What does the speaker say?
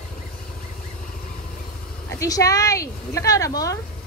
Ate Shai, lakaw na mo?